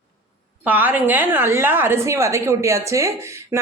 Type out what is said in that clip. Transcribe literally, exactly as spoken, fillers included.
பாருங்க, நல்லா அரிசியும் வதக்கி விட்டியாச்சு.